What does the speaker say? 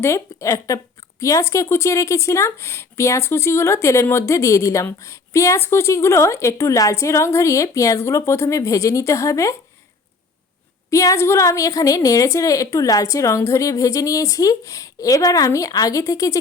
একটা পেঁয়াজকে কুচিয়ে রেখেছিলাম, পেঁয়াজ কুচিগুলো তেলের মধ্যে দিয়ে দিলাম। পেঁয়াজ কুচিগুলো একটু লালচে রং ধরিয়ে পেঁয়াজগুলো প্রথমে ভেজে নিতে হবে। পেঁয়াজগুলো আমি এখানে নেড়ে চেড়ে একটু লালচে রং ধরিয়ে ভেজে নিয়েছি। এবার আমি আগে থেকে যে